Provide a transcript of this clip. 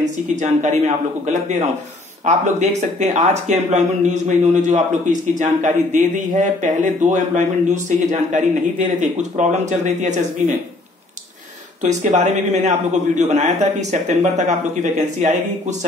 Vacancy की जानकारी मैं आप लोग को गलत दे रहा हूं। आप लोग देख सकते हैं आज के एम्प्लॉयमेंट न्यूज में इन्होंने जो आप लोग को इसकी जानकारी दे दी है। पहले दो एम्प्लॉयमेंट न्यूज से ये जानकारी नहीं दे रहे थे, कुछ प्रॉब्लम चल रही थी एसएसबी में, तो इसके बारे में भी मैंने आप लोग को वीडियो बनाया था कि सितंबर तक आप लोग की वैकेंसी आएगी। कुछ।